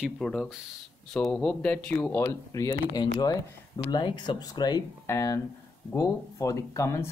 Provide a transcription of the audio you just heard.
Products. So hope that you all really enjoy. Do like, subscribe and go for the comment.